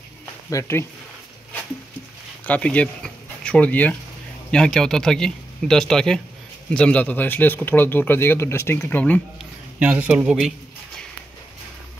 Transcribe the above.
Battery काफ़ी gap छोड़ दिया। यहाँ क्या होता था कि डस्ट आके जम जाता था, इसलिए इसको थोड़ा दूर कर दिया तो डस्टिंग की प्रॉब्लम यहाँ से सॉल्व हो गई।